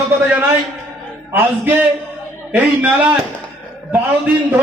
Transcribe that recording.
কৃতজ্ঞতা জানাই। আজকে এই মেলায় 12 দিন ধরে।